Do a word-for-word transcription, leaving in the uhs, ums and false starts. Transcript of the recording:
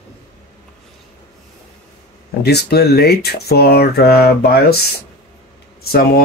Display late for uh, BIOS. Someone.